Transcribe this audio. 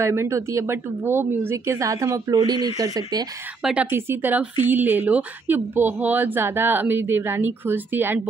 होती है, बट वो म्यूज़िक के साथ हम अपलोड ही नहीं कर सकते हैं। बट आप इसी तरह फील ले लो। ये बहुत ज़्यादा मेरी देवरानी खुश थी एंड।